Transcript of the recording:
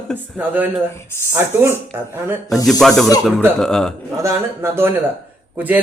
നദോന്നത ആ ടൂൺ അതാണ് വഞ്ചിപ്പാട്ട് വൃത്തം വൃത്തം. അതാണ് നദോന്നത.